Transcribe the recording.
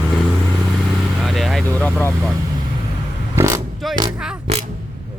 เดี๋ยวให้ดูรอบๆก่อน ช่วยนะคะ